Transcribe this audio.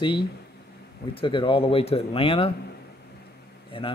We took it all the way to Atlanta, and I